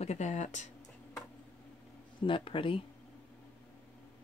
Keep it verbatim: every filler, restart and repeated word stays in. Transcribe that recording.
Look at that. Isn't that pretty?